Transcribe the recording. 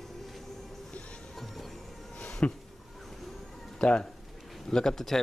Good boy. Dad, look at the table.